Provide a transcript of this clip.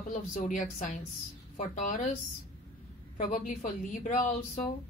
Couple of zodiac signs. For Taurus, probably for Libra also.